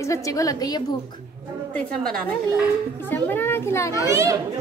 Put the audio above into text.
इस बच्चे को लग गई है भूख, तो इसे हम बनाना खिला रहे हैं। इसे हम बनाना खिला रहे हैं।